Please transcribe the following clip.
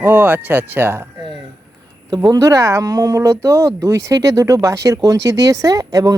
ও আচ্ছা আচ্ছা। তো বন্ধুরা, আম্মু মূলত দুই সাইডে দুটো বাঁশের কঞ্চি দিয়েছে এবং